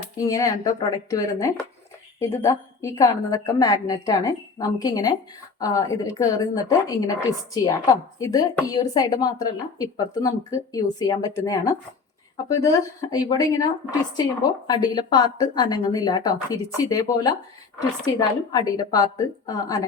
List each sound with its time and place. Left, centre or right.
0.3 s a woman's voice: centre
14.7 s a woman's voice: centre